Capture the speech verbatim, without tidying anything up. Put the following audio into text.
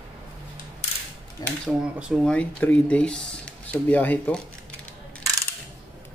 Yan, so mga kasungay, three days sa biyahe to.